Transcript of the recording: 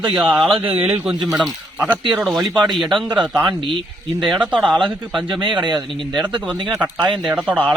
அழகு எழில் கொஞ்சம் இடம். அகத்தியரோட வழிபாடு இடங்கிறத தாண்டி இந்த இடத்தோட அழகுக்கு பஞ்சமே கிடையாது. நீங்க இந்த இடத்துக்கு வந்தீங்கன்னா கட்டாயம் இந்த இடத்தோட